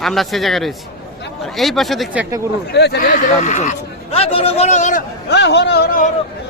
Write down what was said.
আমরা সে জায়গায় রয়েছি। আর এই পাশে দেখছি একটা গরুর দাম চলছে।